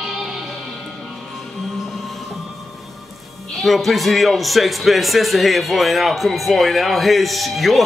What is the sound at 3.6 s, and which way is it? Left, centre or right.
Speech, centre.